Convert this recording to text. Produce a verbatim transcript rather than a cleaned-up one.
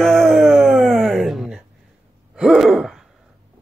Huh.